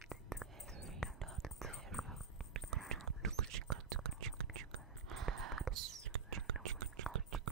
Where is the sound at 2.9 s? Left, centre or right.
Right.